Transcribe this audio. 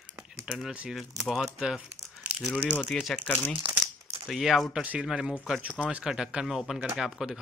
Internal seal बहुत ज़रूरी होती है चेक करनी। तो ये आउटर सील मैं रिमूव कर चुका हूँ, इसका ढक्कन मैं ओपन करके आपको दिखा।